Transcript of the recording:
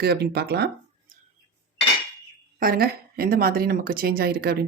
அப்படின்னு பார்க்கலாம். பாருங்கள், எந்த மாதிரி நமக்கு சேஞ்ச் ஆகிருக்கு அப்படின்னு.